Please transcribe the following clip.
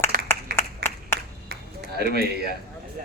அருமை ஐயா.